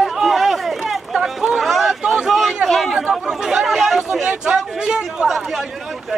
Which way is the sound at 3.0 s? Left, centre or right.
Centre.